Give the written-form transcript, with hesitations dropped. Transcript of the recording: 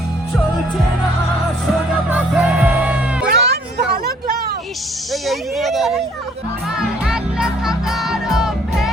চলছে না সোজা পথে। ভালো ক্লাব।